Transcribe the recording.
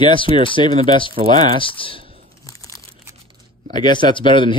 Guess we are saving the best for last. I guess that's better than